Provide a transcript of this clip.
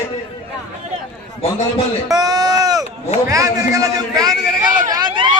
Bondalapalli. Fan తిరగల, fan తిరగల, fan తిరగల.